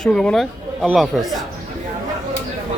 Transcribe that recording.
শুভকামনায় আল্লাহ হাফেজ।